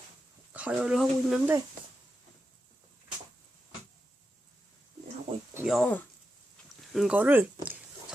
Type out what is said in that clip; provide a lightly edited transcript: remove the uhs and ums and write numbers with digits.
가열을 하고 있는데 네, 하고 있고요. 이거를.